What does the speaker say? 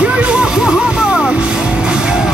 Hear you, Oklahoma!